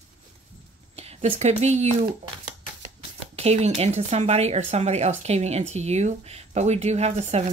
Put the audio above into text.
This could be you caving into somebody or somebody else caving into you, but we do have the Seven